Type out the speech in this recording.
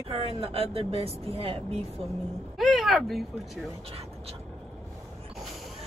Her and the other bestie had beef with me. We ain't have beef with you. They tried to jump.